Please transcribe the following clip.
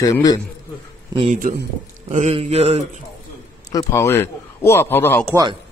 前面，你这，哎呀，会跑哎，哇，跑得好快。